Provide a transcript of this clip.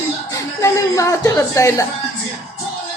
ನನಗೆ ಮಾತು ಬರ್ತಾ ಇಲ್ಲ.